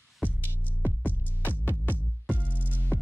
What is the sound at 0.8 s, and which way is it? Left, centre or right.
Music, left.